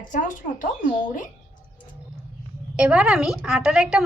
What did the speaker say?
1 চামচ মতো মৌরি। এবার আমি আটার একটা